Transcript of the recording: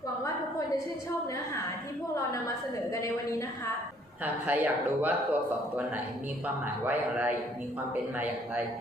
หวังว่าทุกคนจะชื่นชอบเนื้อหาที่พวกเรานำมาเสนอกันในวันนี้นะคะ หากใครอยากรู้ว่าตัวอักษรตัวไหนมีความหมายว่าอย่างไร มีความเป็นมาอย่างไร